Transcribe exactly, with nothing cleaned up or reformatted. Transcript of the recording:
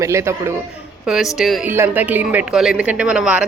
వెళ్ళేటప్పుడు ఫస్ట్ ఇల్లంతా క్లీన్ పెట్టుకోవాలి, ఎందుకంటే మనం వారం.